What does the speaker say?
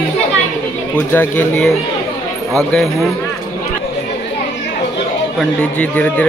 पूजा के लिए आ गए हैं। पंडित जी धीरे धीरे।